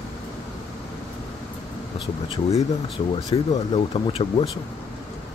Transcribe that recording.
Su pechuguita, su huesito, a él le gusta mucho el hueso.